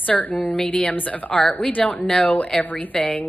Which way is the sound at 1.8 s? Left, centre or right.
Centre.